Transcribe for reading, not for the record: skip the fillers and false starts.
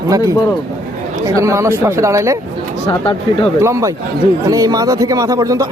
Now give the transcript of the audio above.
নাকি? বড়। একজন মানুষ পাশে দাঁড়াইলে 7-8 ফিট হবে। লম্বাই, মানে এই মাজা থেকে মাথা পর্যন্ত।